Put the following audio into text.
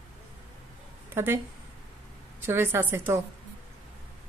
Cadê? Deixa eu ver se acertou.